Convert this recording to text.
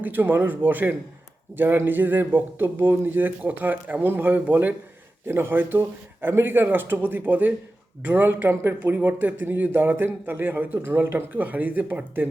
কিছু মানুষ বসেন যারা নিজেদের বক্তব্য, নিজেদের কথা এমনভাবে বলেন যেন হয়তো আমেরিকার রাষ্ট্রপতি পদে ডোনাল্ড ট্রাম্পের পরিবর্তে তিনি যদি দাঁড়াতেন, তাহলে হয়তো ডোনাল্ড ট্রাম্পকেও হারিয়ে দিতে পারতেন।